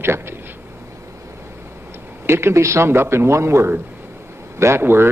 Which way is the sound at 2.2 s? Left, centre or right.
Right.